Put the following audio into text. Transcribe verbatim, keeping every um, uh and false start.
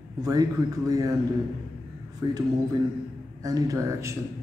very quickly and uh, free to move in any direction.